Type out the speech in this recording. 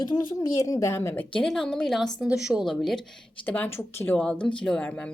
Vücudunuzun bir yerini beğenmemek. Genel anlamıyla aslında şu olabilir. İşte ben çok kilo aldım, kilo vermem.